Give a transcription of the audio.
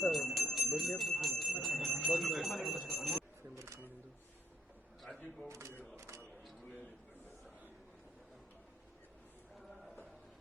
ರಾಜ್ಯಕ್ಕೆ ಹೋಗ್ಬಿಟ್ಟಿರಲ್ಲ, ಈ ಮೂಲೆಯಲ್ಲಿ ಇದ್ಕೊಂಡು.